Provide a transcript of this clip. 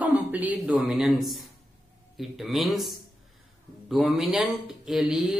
Complete dominance. It means dominant allele.